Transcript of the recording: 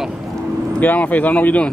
Get out of my face. I don't know what you're doing.